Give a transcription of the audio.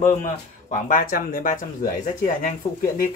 Bơm khoảng 300 đến 350 rất chi là nhanh. Phụ kiện đi.